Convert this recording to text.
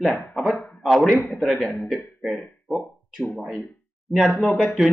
അല്ലേ? അപ്പൊ അവിടെയും എത്ര? 2 പേര്. അപ്പോ 2 ആയി. ഇനി അടുത്ത് നോക്കുക.